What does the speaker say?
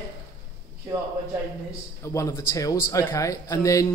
Queue up where Jaden is. At one of the tills, okay. And then